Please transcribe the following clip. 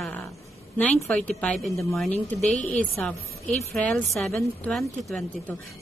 9:45 in the morning. Today is April 7, 2022.